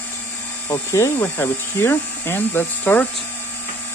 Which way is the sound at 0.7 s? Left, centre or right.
Left.